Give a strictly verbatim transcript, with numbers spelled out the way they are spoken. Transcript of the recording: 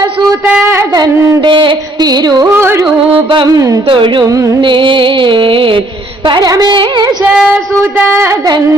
സുതന്റെ തിരുരൂപം തൊഴുന്നേ. പരമേശ സുതൻ.